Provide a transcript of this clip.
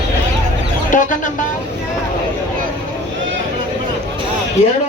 Token number 2.